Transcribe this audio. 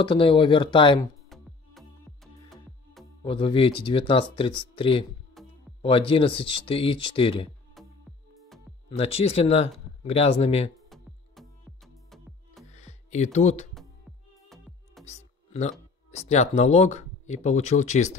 Вот он овертайм. Вот вы видите, 19.33 по 11 и 4. Начислено грязными. И тут снят налог и получил чистый.